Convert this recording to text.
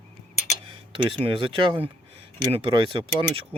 Тобто ми його затягуємо, він опирається в планочку.